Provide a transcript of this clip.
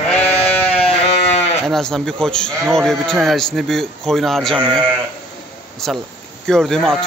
En azından bir koç ne oluyor? Bütün enerjisini bir koyuna harcamıyor. Mesela gördüğümü atıyorum.